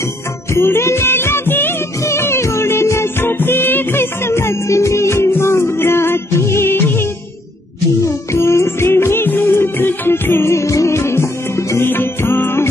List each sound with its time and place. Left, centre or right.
0.5 s music: left
2.0 s music: left
8.0 s music: left